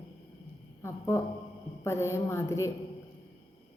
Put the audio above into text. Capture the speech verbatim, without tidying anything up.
അപ്പോൾ ഇപ്പം അതേമാതിരി.